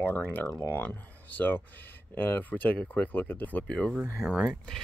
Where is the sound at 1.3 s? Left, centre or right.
Left.